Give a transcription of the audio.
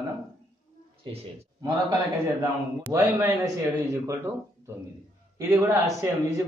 మనం చేసేయచ్చు. మరొక లెక్క చేద్దాం. Y minus 7 is equal to 9. ఇది కూడా సేమ్ is.